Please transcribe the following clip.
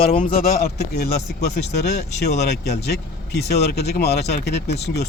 Arabamıza da artık lastik basınçları şey olarak gelecek. PSI olarak gelecek ama araç hareket etmesi için.